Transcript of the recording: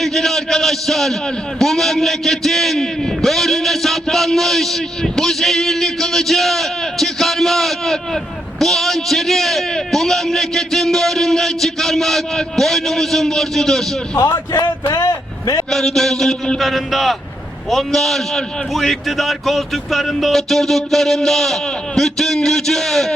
Sevgili arkadaşlar, bu memleketin böğrüne saplanmış bu zehirli kılıcı çıkarmak, bu hançeri bu memleketin böğründen çıkarmak boynumuzun borcudur. AKP Doldurduklarında, onlar bu iktidar koltuklarında oturduklarında bütün gücü